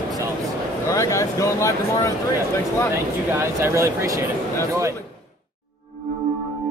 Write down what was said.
Themselves. All right, guys, going live tomorrow at 3. Thanks a lot. Thank you, guys. I really appreciate it. Enjoy. Absolutely.